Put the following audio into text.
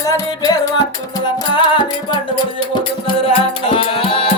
నీ పేరు మారుతున్నదన్నా, నీ పండు పొడిచిపోతున్నది రా.